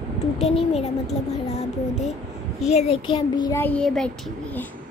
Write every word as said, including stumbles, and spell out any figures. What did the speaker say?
टूटे नहीं, मेरा मतलब ख़राब हो दे। ये देखें अबीरा ये बैठी हुई है।